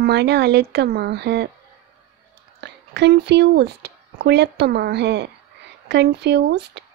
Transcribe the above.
மன அழுத்தமாக. கன்ஃபியூஸ்ட், குழப்பமாக. கன்ஃபியூஸ்ட்.